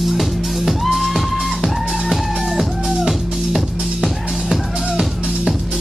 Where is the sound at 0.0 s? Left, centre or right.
Centre.